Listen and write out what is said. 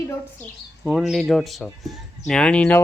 150. Only 150. ને આણી નવા.